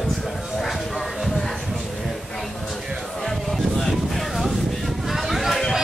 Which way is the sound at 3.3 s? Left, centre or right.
Centre.